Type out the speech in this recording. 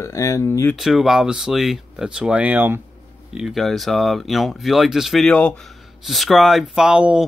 And YouTube, obviously, that's who I am. You guys, you know, if you like this video, subscribe, follow.